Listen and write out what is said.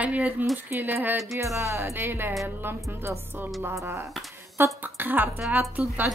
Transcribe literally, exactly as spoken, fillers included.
علي هاد المشكلة هادي راه لا اله الا الله محمد رسول الله، راه تتقهر عاد طلبت.